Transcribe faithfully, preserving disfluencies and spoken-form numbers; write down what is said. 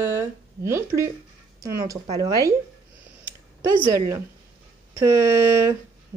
Non plus. On n'entoure pas l'oreille. Puzzle. P.